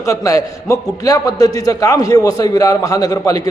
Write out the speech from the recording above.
शकत नाही. मग कुठल्या पद्धतीचं काम हे वसई विरार महानगरपालिकेत?